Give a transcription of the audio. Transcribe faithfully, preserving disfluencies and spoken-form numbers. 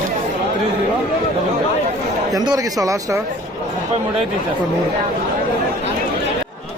Three zero double five. ఎంతవరకు ఇస్తావు last? ముప్పై మూడు అయితే ఇచ్చేస్తాను. మూడు.